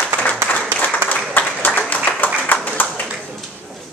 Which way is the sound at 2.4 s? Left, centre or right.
Left.